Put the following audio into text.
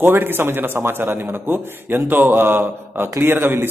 Covid కి సంబంధించిన సమాచారాన్ని మనకు ఎంతో క్లియర్ గా వీళ్ళు.